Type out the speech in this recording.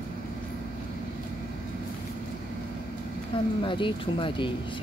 한 마리, 두 마리, 세.